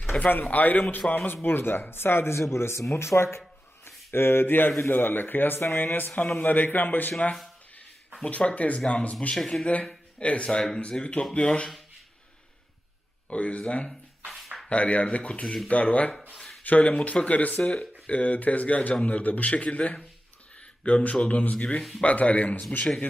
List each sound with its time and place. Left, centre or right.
0.2 s a man's voice: left
1.3 s a man's voice: left
8.2 s speech: left
9.3 s speech: centre
9.8 s a man's voice: left
13.3 s speech: left
17.6 s a sound: centre
18.1 s a man's voice: left